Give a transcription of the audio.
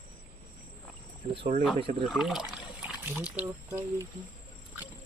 आणि सोडलं इथं क्षेत्र ते.